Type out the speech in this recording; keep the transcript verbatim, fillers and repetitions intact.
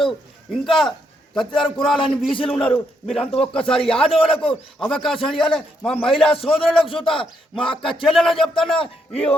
ఇంకా తదితర కులాలని బీసీలు ఉన్నారు. మీరంతా ఒక్కసారి యాదవులకు అవకాశం ఇవ్వాలి. మా మహిళా సోదరులకు సుత, మా అక్క చెల్లెలకు చెప్తానా ఈ.